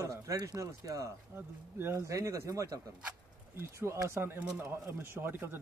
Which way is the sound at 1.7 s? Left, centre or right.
Right.